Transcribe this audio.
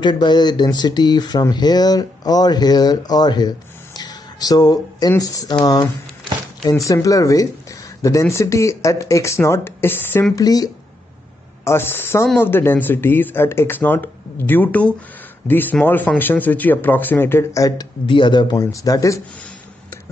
By density from here or here or here. So in simpler way, the density at x naught is simply a sum of the densities at x naught due to the small functions which we approximated at the other points. That is,